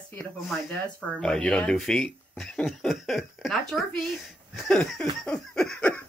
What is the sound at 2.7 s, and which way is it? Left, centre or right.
Speech, centre.